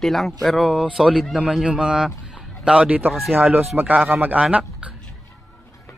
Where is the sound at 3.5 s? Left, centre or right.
Right.